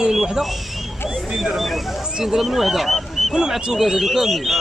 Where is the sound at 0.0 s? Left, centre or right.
Centre.